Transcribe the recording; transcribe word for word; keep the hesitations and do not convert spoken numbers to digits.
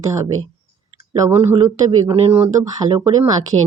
হবে। লবণ হলুদটা বেগুনের মধ্যে ভালো করে মাখিয়ে।